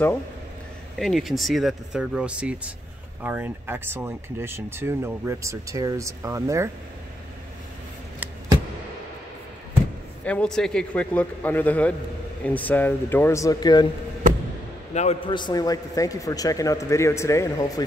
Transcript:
And you can see that the third row seats are in excellent condition too. No rips or tears on there. And we'll take a quick look under the hood. Inside of the doors look good. And I would personally like to thank you for checking out the video today and hopefully